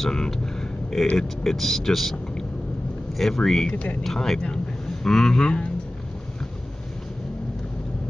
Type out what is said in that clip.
And it's just every type. Mm-hmm.